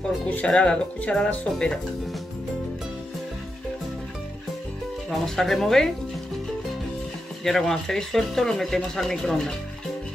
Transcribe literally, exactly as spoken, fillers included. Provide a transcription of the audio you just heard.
Por cucharada, dos cucharadas soperas. Vamos a remover. Y ahora cuando esté disuelto lo metemos al microondas.